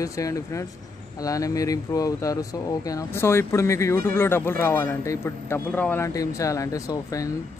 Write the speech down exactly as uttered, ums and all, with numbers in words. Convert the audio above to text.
చేయండి ఫ్రెండ్స్, అలానే మీరు ఇంప్రూవ్ అవుతారు. సో ఓకేనా. సో ఇప్పుడు మీకు యూట్యూబ్లో డబ్బులు రావాలంటే ఇప్పుడు డబ్బులు రావాలంటే ఏం చేయాలంటే, సో ఫ్రెండ్స్.